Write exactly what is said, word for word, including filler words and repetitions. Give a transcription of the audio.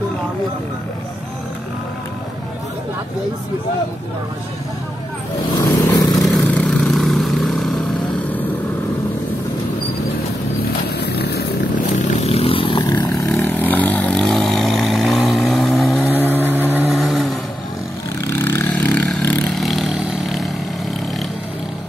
La wi. La pyè isi pou monte la.